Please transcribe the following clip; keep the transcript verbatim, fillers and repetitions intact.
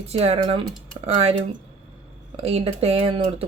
കാരണം ആരും ഇതിന്റെ തേനൊന്നും എടുത്ത്.